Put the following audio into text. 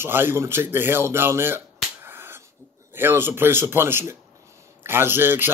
So how you going to take the hell down there? Hell is a place of punishment. Isaiah.